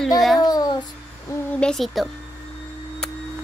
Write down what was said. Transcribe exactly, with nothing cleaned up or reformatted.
Todos. Un besito.